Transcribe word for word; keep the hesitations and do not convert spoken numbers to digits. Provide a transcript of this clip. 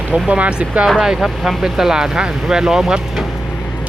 ถมประมาณ สิบเก้า ไร่ครับทำเป็นตลาดฮะแวดล้อมครับ